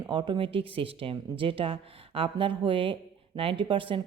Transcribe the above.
Automatic system, যেটা আপনার হয়ে 90%।